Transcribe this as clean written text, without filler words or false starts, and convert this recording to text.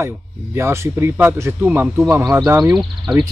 Ďalší prípad, že tu mám, hľadám ju a.